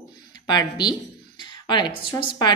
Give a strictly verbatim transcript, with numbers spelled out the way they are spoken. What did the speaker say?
Part B. Alright, students, part.